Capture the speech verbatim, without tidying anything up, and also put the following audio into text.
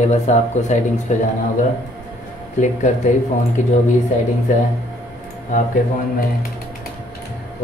बस आपको सेटिंग्स पे जाना होगा। क्लिक करते ही फ़ोन की जो भी सेटिंग्स है आपके फ़ोन में।